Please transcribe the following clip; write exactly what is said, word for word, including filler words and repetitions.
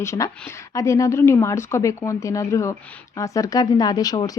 ಅದೇನಾದರೂ ನೀವು ಮಾಡಿಸ್ಕೋಬೇಕು ಅಂತ ಏನಾದರೂ ಸರ್ಕಾರದಿಂದ ಆದೇಶ ಹೊರಡಿಸಿ.